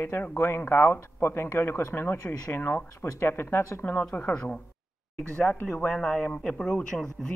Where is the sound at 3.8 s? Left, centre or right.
Left.